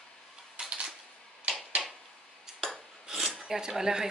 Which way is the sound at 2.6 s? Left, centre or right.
Centre.